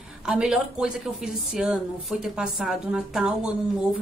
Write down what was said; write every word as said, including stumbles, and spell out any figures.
A melhor coisa que eu fiz esse ano foi ter passado Natal, Ano Novo.